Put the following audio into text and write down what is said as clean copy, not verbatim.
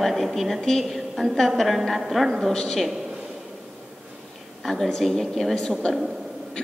દેતી નથી. અંતઃકરણના ત્રણ દોષ છે. આગળ જઈએ કે હવે શું કરવું?